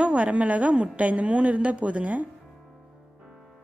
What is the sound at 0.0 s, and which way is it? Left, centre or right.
A woman's voice, right.